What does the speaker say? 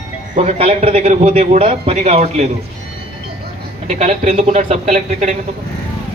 ఒక కలెక్టర్ దగ్గరికి పోతే కూడా పని కావట్లేదు. అంటే కలెక్టర్ ఎందుకున్నాడు, సబ్ కలెక్టర్ ఇక్కడ ఎందుకు?